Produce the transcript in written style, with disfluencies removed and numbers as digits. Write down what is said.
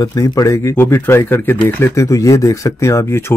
नहीं पड़ेगी, वो भी ट्राई करके देख लेते हैं। तो ये देख सकते हैं आप, ये।